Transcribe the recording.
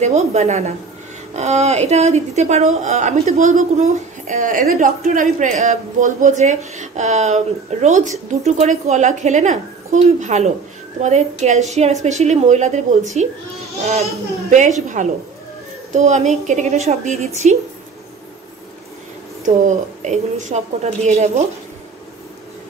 দেবো বানানা। এটা দিতে পারো। আমি তো বলবো কোনো as a doctor আমি বলবো যে রোজ দুটো করে কলা খেলে না খুবই ভালো, তোমাদের ক্যালসিয়াম, স্পেশালি মহিলাদের বলছি, বেশ ভালো। তো আমি কেটে কেটে সব দিয়ে দিচ্ছি। তো এগুলো সব কটা দিয়ে দেবো।